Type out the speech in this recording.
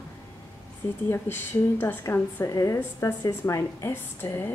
Seht ihr, wie schön das Ganze ist? Das ist mein Esstisch.